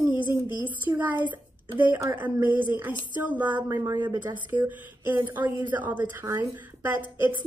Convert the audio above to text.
Using these two guys, they are amazing. I still love my Mario Badescu and I'll use it all the time, but it's